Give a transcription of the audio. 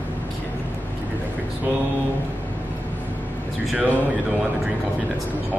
Okay, give it a quick swirl. As usual, you don't want to drink coffee that's too hot.